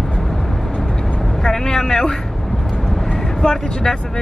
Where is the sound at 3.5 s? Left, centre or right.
Centre.